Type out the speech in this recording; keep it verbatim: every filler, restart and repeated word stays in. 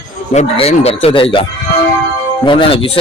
ನೋಡಿ, ಟ್ರೈನ್ ಬರ್ತದೆ ಈಗ, ನೋಡೋಣ. ವಿಶೇಷ.